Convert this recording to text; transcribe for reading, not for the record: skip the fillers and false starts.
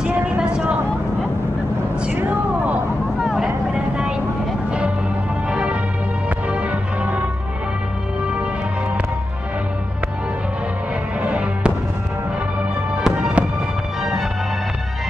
上げ場所、中央をご覧ください。